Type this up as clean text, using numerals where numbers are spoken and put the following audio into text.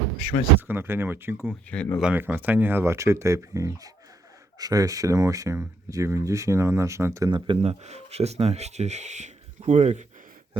Trzymajcie się tylko na kolejnym odcinku. Dzisiaj no, zamykam stajnię. 2, 3, 4, 5, 6, 7, 8, 9, 10, 11, 13, 15, 16 kółek.